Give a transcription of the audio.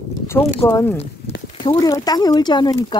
좋은 건 겨울에 땅에 얼지 않으니까.